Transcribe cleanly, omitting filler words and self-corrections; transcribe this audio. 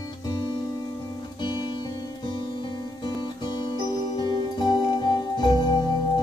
(no speech)